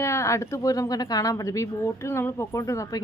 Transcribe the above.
അടുത്ത് പോയി നമുക്കതിനെ കാണാൻ പറ്റും. ഈ ബോട്ടിൽ നമ്മൾ പൊയ്ക്കൊണ്ടിരുന്നപ്പോൾ.